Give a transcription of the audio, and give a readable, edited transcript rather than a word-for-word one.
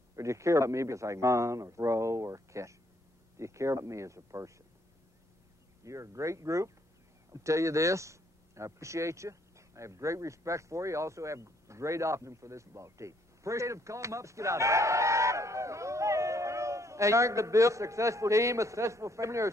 Or do you care about me because I run or throw or catch? Do you care about me as a person? You're a great group. I'll tell you this. I appreciate you. I have great respect for you. I also have great optimism for this football team. Appreciate it. Come up. Let's get out of here. And you aren't going to build a successful team, a successful family, or